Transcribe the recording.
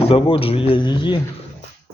Заводжу я її.